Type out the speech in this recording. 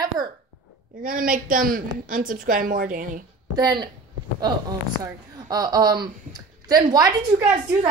Ever. You're gonna make them unsubscribe more, Danny. Then, oh, sorry. Then why did you guys do that?